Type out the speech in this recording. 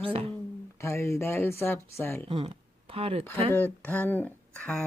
달달 쌉쌀. 응. 파릇한. 파릇한.